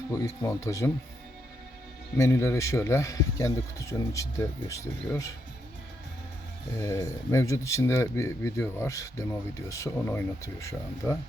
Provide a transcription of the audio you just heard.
Bu ilk montajım. Menüleri şöyle kendi kutucuğunun içinde gösteriyor. Mevcut içinde bir video var. Demo videosu. Onu oynatıyor şu anda.